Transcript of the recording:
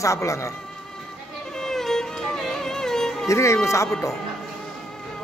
சாப்பிட்லாங்க. இருங்க, இவங்க சாப்பிட்டோம்.